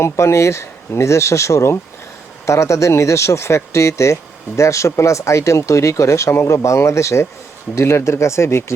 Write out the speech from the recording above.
কোম্পানির নিজস্ব শোরুম, তারা তাদের নিজস্ব ফ্যাক্টরিতে 150 প্লাস আইটেম তৈরি করে সমগ্র বাংলাদেশে ডিলারদের কাছে বিক্রি।